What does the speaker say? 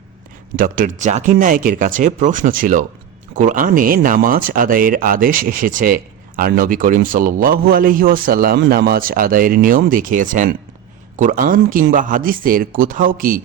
Doctor Zakir নায়েকের কাছে প্রশ্ন ছিল, কোরআনে নামাজ আদায়ের আদেশ এসেছে আর নবী করিম সাল্লাল্লাহু আলাইহি ওয়াসাল্লাম নামাজ আদায়ের নিয়ম দেখিয়েছেন। কোরআন কিংবা হাদিসের কোথাও কি